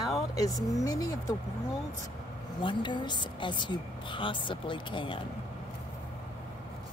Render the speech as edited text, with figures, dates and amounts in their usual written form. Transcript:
Out as many of the world's wonders as you possibly can.